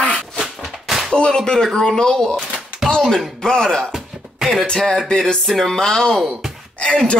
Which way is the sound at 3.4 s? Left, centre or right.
Centre.